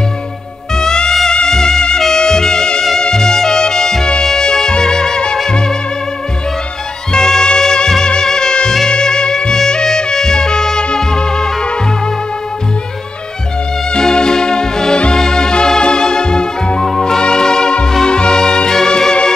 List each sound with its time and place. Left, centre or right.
0.7 s music: centre
7.1 s music: centre
13.9 s music: centre